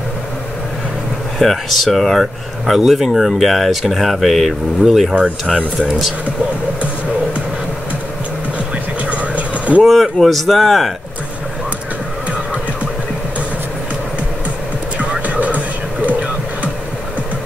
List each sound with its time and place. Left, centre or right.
1.4 s speech: centre
9.0 s vehicle: right
9.8 s speech: centre
15.0 s hum: right